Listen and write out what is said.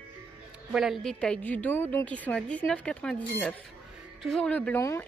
Voilà le détail du dos, donc ils sont à 19,99 $. Toujours le blanc.